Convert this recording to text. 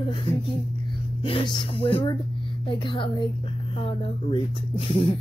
Freaking Squidward that got like, I don't know. Raped.